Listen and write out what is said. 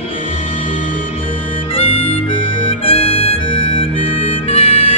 (no speech)